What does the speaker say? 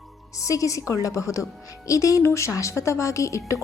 ಸಿಗಿಸಿಕೊಳ್ಳಬಹುದು. ಇದೇನು ಶಾಶ್ವತವಾಗಿ ಇಟ್ಟು.